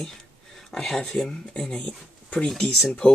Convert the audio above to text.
I have him in a pretty decent pose.